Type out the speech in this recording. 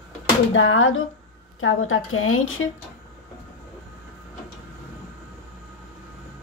Cuidado, que a água tá quente.